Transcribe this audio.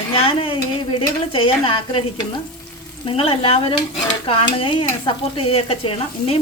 ഞാൻ ഈ വീഡിയോകൾ ചെയ്യാൻ ആഗ്രഹിക്കുന്നു. നിങ്ങളെല്ലാവരും കാണുകയും സപ്പോർട്ട് ചെയ്യുകയൊക്കെ ചെയ്യണം. ഇനിയും.